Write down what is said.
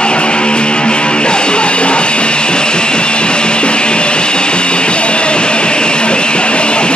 (no speech)